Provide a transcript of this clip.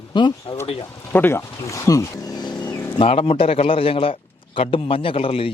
പൊട്ടിക്കാം. നാടൻ മുട്ടയുടെ കളർ ഞങ്ങളെ കടും മഞ്ഞ കളറിലിരിക്കും.